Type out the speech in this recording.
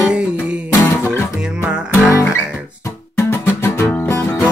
Look in my eyes.